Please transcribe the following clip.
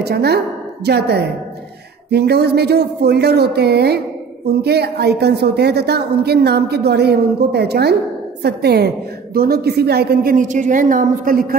पहचाना जाता है। विंडोज़ में जो फोल्डर होते हैं उनके आइकन्स होते हैं तथा उनके नाम के द्वारा ही हम उनको पहचान सकते हैं। दोनों किसी भी आइकन के नीचे जो है नाम उसका लिखा।